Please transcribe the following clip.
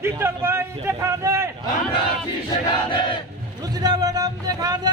ডিপজল ভাই যেখানে আমরা আছি সেখানে, রুজিনা ম্যাডাম যেখানে।